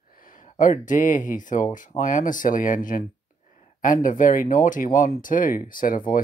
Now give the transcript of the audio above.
Oh dear, he thought, I am a silly engine. And a very naughty one too, said a voice.